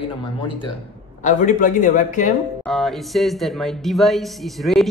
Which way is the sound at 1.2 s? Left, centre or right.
Left.